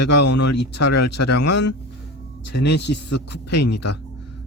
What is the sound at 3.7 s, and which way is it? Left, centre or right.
Speech, left.